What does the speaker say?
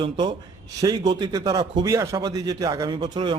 পর্যন্ত, সেই গতিতে তারা খুবই আশাবাদী যেটি আগামী বছর।